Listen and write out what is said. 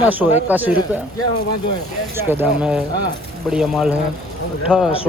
1881 रुपया इसके दाम है। बढ़िया माल है। 1800।